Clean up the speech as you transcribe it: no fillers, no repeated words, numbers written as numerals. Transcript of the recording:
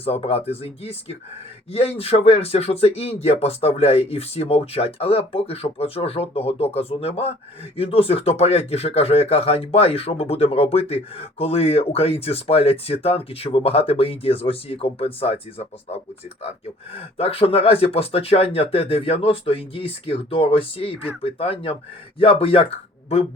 Забрати з індійських. Є інша версія, що це Індія поставляє і всі мовчать, але поки що про це жодного доказу нема. Індуси, хто порядніше, каже, яка ганьба і що ми будемо робити, коли українці спалять ці танки, чи вимагатиме Індія з Росії компенсації за поставку цих танків. Так що наразі постачання Т-90 індійських до Росії під питанням. Я би як би.